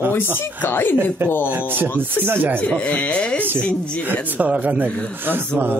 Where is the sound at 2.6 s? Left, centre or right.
Left.